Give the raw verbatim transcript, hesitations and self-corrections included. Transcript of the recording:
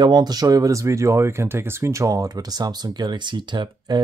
I want to show you with this video how you can take a screenshot with the Samsung Galaxy Tab.